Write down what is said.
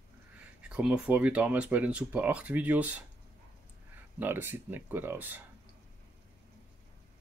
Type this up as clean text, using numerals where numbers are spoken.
Ich komme mir vor wie damals bei den Super 8 Videos. Na, das sieht nicht gut aus.